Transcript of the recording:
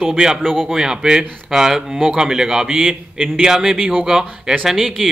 तो भी आप लोगों को यहाँ पे मौका मिलेगा। अब ये इंडिया में भी होगा, ऐसा नहीं कि।